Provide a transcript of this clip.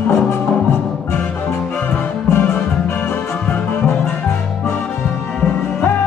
(no speech)